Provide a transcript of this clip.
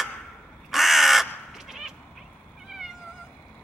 (no speech)